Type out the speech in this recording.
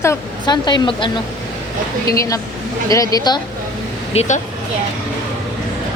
Saan tayo mag ano? Hingi na dire dito? Dito? Yeah.